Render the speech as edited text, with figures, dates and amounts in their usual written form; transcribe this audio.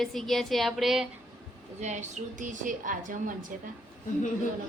બેસી ગયા છે આપણે. તો જો આ શ્રુતિ છે, આ જમન છે કા.